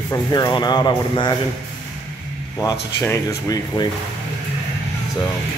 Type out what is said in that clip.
From here on out, I would imagine. Lots of changes weekly. So.